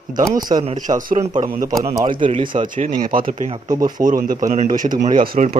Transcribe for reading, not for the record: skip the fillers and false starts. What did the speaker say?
Dhanush sir நடித்த அசுரன் படம் வந்து பார்த்தீங்கன்னா நாளைக்கு தான் ரிலீஸ் ஆச்சு. நீங்கள் பார்த்துருப்பீங்க, அக்டோபர் 4 வந்து 12 வருஷத்துக்கு முன்னாடி அசுரன்.